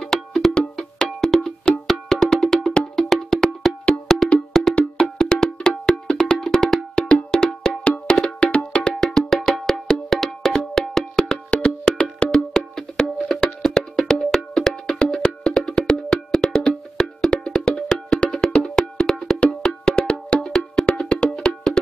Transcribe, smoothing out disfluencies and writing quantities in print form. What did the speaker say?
(no speech)